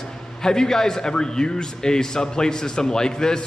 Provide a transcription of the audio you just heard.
Have you guys ever used a subplate system like this?